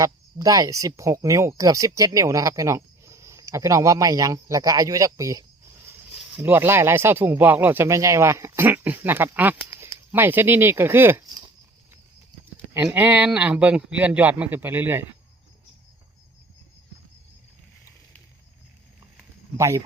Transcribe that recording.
ครับได้ 16 นิ้วเกือบ 17 นิ้วนะครับพี่น้อง พี่น้องว่าไม้หยังแล้วก็อายุจักปี ลวดลายลายเส้าทุ่งบอกรถจะไม่ใหญ่ว่า นะครับอ่ะ ไม้ชนิดนี้ก็คือ แอนแอนอ่ะเบิงเลื่อนยอดมันขึ้นไปเรื่อยๆ ใบ